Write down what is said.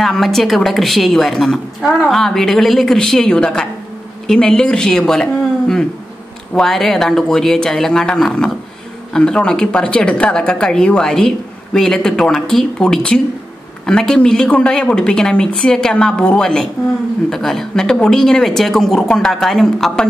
അമ്മച്ചിയൊക്കെ ഇവിടെ കൃഷി ചെയ്യുമായിരുന്നെന്ന്. ആ വീടുകളിൽ കൃഷി ചെയ്യും ഇതൊക്കെ, ഈ നെല്ല് കൃഷി ചെയ്യും പോലെ. വാര ഏതാണ്ട് കോരി വെച്ച് അതിലെങ്ങാണ്ടാ നടന്നത്. എന്നിട്ട് ഉണക്കി പറിച്ചെടുത്ത് അതൊക്കെ കഴുകി വാരി വെയിലത്തിട്ട് ഉണക്കി പൊടിച്ച്, അന്നൊക്കെ മില്ലി കൊണ്ടുപോയാൽ പൊടിപ്പിക്കണേ, മിക്സിയൊക്കെ അന്ന് അപൂർവമല്ലേ ഇന്നത്തെ കാലം. എന്നിട്ട് പൊടി ഇങ്ങനെ വെച്ചേക്കും കുറുക്കുണ്ടാക്കാനും അപ്പം.